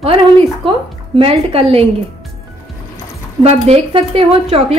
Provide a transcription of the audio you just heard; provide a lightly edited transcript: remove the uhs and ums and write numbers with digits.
और हम इसको मेल्ट कर लेंगे। अब आप देख सकते हो चॉकलेट।